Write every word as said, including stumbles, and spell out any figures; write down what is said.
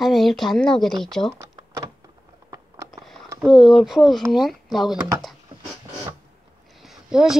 하면 이렇게 안 나오게 돼 있죠. 그리고 이걸 풀어주시면 나오게 됩니다. 이런 식으로.